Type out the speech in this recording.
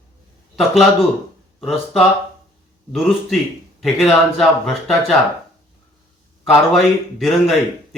तकलादूर रस्ता दुरुस्ती ठेकेदारांचा भ्रष्टाचार, कारवाई दिरंगाई.